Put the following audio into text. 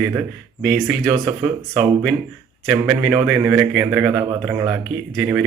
ചെയ്ത് ബേസിൽ ജോസഫ്, സൗബിൻ, ചെമ്പൻ വിനോദ് എന്നിവരെ കേന്ദ്ര കഥാപാത്രങ്ങളാക്കി ജനുവരി